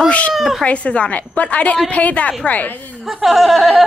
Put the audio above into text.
Oh, the price is on it, but I didn't pay that price.